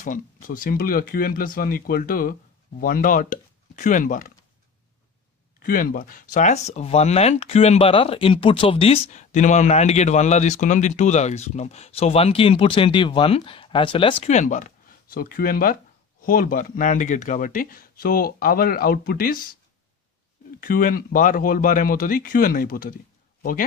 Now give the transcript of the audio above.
1. So సింపుల్గా Qn plus 1 equal to 1 dot Qn bar, Qn bar. So as 1 and Qn bar are inputs of these, దీన్ని మనం NAND gate 1 లా తీసుకున్నాం, దీన్ని 2 లా తీసుకున్నాం. So 1కి inputs ఏంటి? 1 as well as Qn bar. So Qn bar whole bar NAND gate కాబట్టి, so our output is Qn bar whole bar ఏమవుతుంది? QN అయిపోతుంది. Okay.